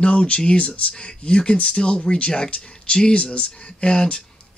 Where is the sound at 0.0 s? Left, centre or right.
Left.